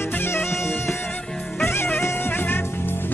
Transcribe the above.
(no speech)